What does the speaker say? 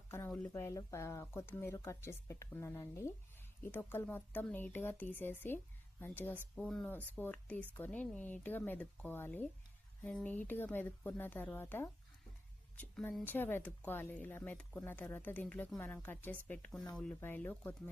పక్కన ఉల్లిపాయలు, కొత్తిమీర కట్ చేసి పెట్టుకున్నానండి. ఈ తొక్కలు మొత్తం నీట్గా తీసేసి మంచిగా స్పోర్క్ తీసుకొని నీట్గా మెదుపుకోవాలి. నీట్గా మెదుపుకున్న తర్వాత మంచిగా మెదుపుకోవాలి. ఇలా మెదుపుకున్న తర్వాత దీంట్లోకి మనం కట్ చేసి పెట్టుకున్న ఉల్లిపాయలు, కొత్తిమీర.